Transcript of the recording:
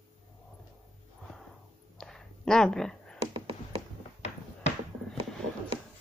Ne bre.